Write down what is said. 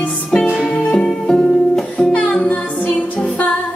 Speak, and I seem to find.